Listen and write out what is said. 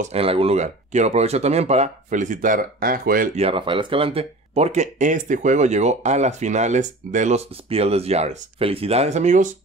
En algún lugar. Quiero aprovechar también para felicitar a Joel y a Rafael Escalante porque este juego llegó a las finales de los Spiel des Jahres. Felicidades, amigos.